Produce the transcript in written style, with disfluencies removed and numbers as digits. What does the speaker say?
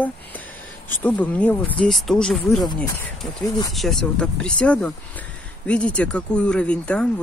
Чтобы мне вот здесь тоже выровнять. Вот видите, сейчас я вот так присяду. Видите, какой уровень там.